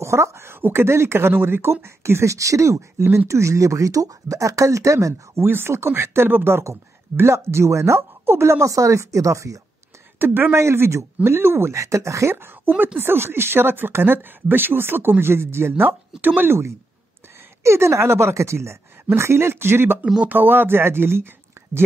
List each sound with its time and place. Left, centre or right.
0.0 s speech: right
7.2 s speech: right
10.1 s speech: right
10.6 s speech: right
12.4 s speech: right
15.8 s speech: right
17.6 s speech: right
20.2 s speech: right
21.6 s whispering: right